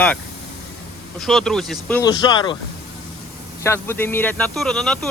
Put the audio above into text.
Так. Ну що, друзі, з пилу з жару. Зараз будемо міряти натуру, но натура.